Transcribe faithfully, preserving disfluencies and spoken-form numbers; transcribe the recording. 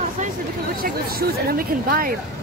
So we can go check those shoes and then we can buy.